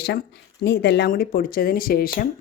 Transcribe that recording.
ഇനി ഇതെല്ലാം കൂടി പൊടിച്ചതിന് ശേഷം.